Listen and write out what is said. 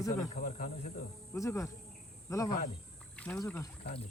খাবার খাওয়ানো হয়েছে তো। উঁচু কর দোলা। খা দে। না, উঁচু কর। খা দে।